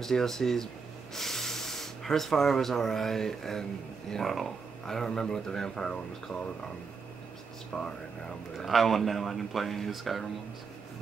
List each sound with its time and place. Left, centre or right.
0.0 s speech: centre
7.7 s speech: left
8.5 s speech: centre